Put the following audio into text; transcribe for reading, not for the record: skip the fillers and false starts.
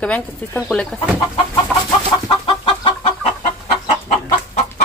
Que vean que sí están culecas.